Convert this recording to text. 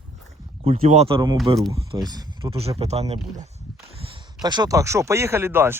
Культиватором уберу. Тобто тут уже питань не буде. Так що, поїхали далі.